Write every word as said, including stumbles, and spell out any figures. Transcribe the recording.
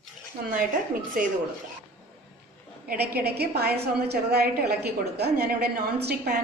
നന്നായിട്ട് മിക്സ് ചെയ്ത് കൊടുക്കുക. ഇടയ്ക്കിടയ്ക്ക് പായസം ഒന്ന് ചെറുതായിട്ട് ഇളക്കി കൊടുക്കുക. ഞാനിവിടെ non stick pan.